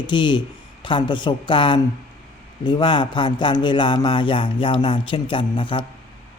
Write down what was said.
ที่ผ่านประสบการณ์ หรือว่าผ่านการเวลามาอย่างยาวนานเช่นกันนะครับ